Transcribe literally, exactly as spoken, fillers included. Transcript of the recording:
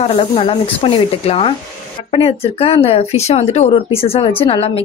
அளவுக்கு நல்லா மிக்ஸ் பண்ணி விட்டுக்கலாம். கட் பண்ணி வச்சிருக்க அந்த ஃபிஷ்ஷை வந்துட்டு ஒரு ஒரு பீசஸாக வச்சு நல்லா மிக்ஸ்.